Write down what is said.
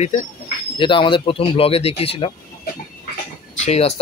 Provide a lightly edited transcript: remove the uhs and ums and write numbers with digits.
যেটা আমাদের প্রথম ব্লগে দেখিয়েছিলাম সেই রাস্তা।